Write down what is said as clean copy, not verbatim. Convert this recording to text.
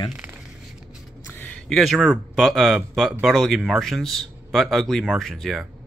You guys remember Butt Ugly Martians? Butt Ugly Martians, yeah.